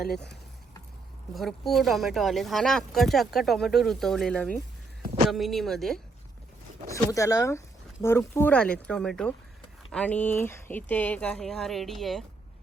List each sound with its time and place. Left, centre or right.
0.0 s speech: left
1.3 s speech: centre
5.0 s a sound: right
5.3 s speech: centre